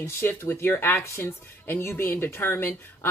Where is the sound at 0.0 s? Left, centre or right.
Left.